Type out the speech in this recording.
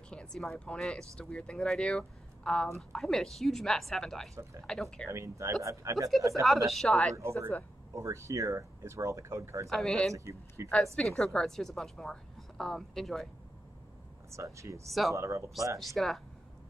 Can't see my opponent. It's just a weird thing that I do. I've made a huge mess, haven't I? It's okay. I don't care. I mean, Let's get this out of the shot. Over here is where all the code cards are. I mean, that's a huge, huge speaking of code cards, here's a bunch more. Enjoy. That's not cheese. So, that's a lot of Rebel Clash. Just gonna.